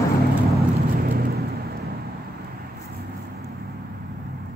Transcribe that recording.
(no speech)